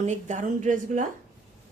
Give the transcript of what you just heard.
অনেক দারুণ ড্রেসগুলা।